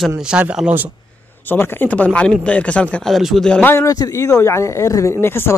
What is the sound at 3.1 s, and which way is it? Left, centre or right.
Speech, centre.